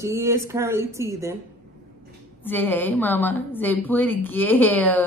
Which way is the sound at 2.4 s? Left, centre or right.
Centre.